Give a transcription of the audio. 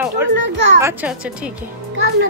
अच्छा अच्छा ठीक है।